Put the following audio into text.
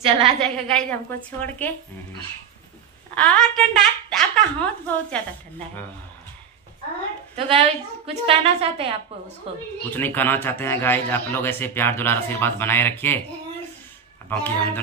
चला जाएगा गाइस हमको छोड़ के। ठंडा, आपका हाथ बहुत ज्यादा ठंडा है। तो गाइस कुछ कहना चाहते हैं आपको उसको? कुछ नहीं कहना चाहते हैं गाइस, आप लोग ऐसे प्यार दुलार आशीर्वाद बनाए रखिए। बाकी हम।